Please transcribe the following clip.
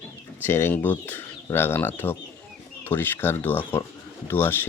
Chereng but, raga na·tok poriskar dua.